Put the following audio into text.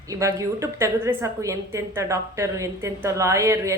ಇವಾಗ ಯೂಟ್ಯೂಬ್ ತೆಗೆದ್ರೆ ಸಾಕು, ಎಂತೆಂಥ ಡಾಕ್ಟರು, ಎಂತೆಂಥ ಲಾಯರು.